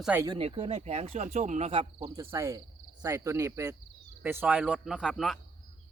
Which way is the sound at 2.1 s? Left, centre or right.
Centre.